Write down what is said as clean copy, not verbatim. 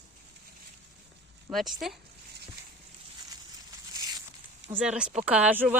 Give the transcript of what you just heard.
Бачите? Зараз покажу вам.